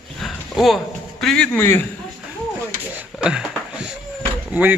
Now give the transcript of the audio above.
О, привіт, мої. Мої.